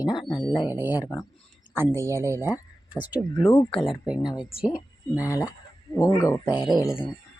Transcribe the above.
நல்ல இலையாக இருக்கணும். அந்த இலையில first blue colour பெண்ணை வச்சு மேலே உங்கள் பெயரை எழுதுங்க.